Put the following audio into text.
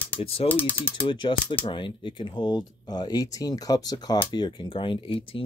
It's so easy to adjust the grind. It can hold 18 cups of coffee, or can grind 18